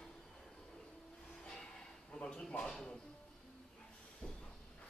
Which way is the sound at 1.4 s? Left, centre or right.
Centre.